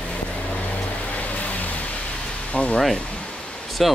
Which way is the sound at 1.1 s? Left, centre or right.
Left.